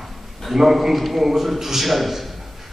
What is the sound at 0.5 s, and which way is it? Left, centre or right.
A man's voice, centre.